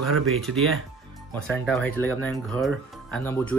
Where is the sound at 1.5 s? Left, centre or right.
Centre.